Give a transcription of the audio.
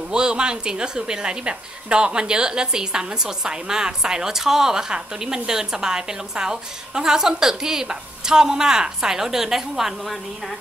เวอร์มากจริงก็คือเป็นอะไรที่แบบดอกมันเยอะและสีสันมันสดใสมากใส่แล้วชอบอะค่ะ ตัวนี้มันเดินสบายเป็นรองเท้าส้นตึกที่แบบชอบมากๆใส่แล้วเดินได้ทั้งวันประมาณนี้นะ